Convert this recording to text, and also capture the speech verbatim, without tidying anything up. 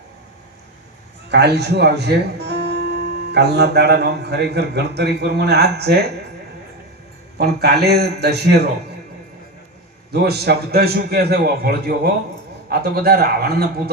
કાલ શું આવશે? કાલના દાડા નામ ખરેખર ગણતરી પ્રમાણે આજ છે, પણ કાલે દશેરો. જો શબ્દ શું કહે છે વાપરજો હો. આ તો બધા રાવણના પુત્ર.